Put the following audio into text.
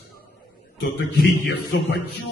То такий є собачук.